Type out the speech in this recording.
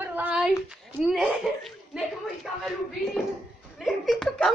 Life. Ne, nech moji kameru být. Nech mi tu kameru.